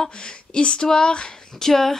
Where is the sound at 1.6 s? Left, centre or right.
Centre.